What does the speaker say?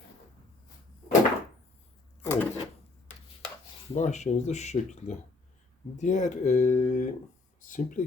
Evet. Başlığımız da şu şekilde. Diğer Simplex.